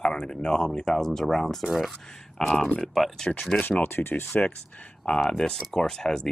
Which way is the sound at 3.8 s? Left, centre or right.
Left.